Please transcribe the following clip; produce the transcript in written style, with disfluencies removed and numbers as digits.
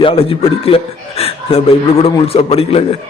Theology படிக்கல, நான் Bible கூட முழுசா படிக்கலங்க.